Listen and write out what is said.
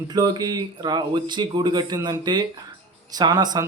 ఇంట్లోకి వచ్చి గూడు కట్టిందంటే చాలా.